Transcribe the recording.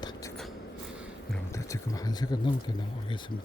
지금 여러분들 지금 1시간 넘게 나오겠습니다.